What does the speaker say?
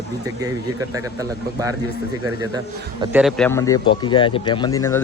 બધી જગ્યાએ વિઝિટ કરતાં કરતાં લગભગ 12 દિવસ થશે ઘરે જતા. અત્યારે પ્રેમ મંદિરે પહોંચી ગયા છે. પ્રેમ મંદિરની અંદર.